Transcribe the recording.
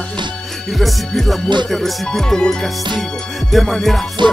Y recibir la muerte, recibir todo el castigo de manera fuerte.